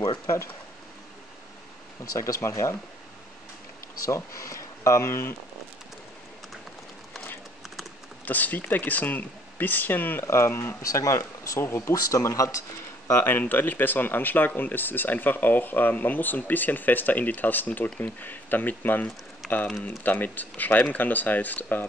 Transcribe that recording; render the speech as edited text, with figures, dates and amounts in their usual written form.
WordPad und zeige das mal her. So. Das Feedback ist ein bisschen, ich sag mal, so robuster. Man hat einen deutlich besseren Anschlag und es ist einfach auch, man muss ein bisschen fester in die Tasten drücken, damit man damit schreiben kann. Das heißt,